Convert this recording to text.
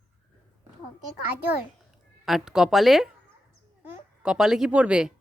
কাজল। আর কপালে? কপালে কি পরবে?